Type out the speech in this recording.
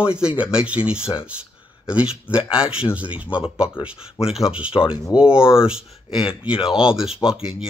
Only thing that makes any sense are the actions of these motherfuckers when it comes to starting wars and, you know, all this fucking, you